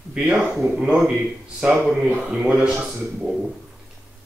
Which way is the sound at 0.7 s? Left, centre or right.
Centre.